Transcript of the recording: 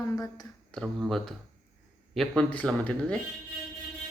त्र्यंबत. 29ला म्हणते ना ते.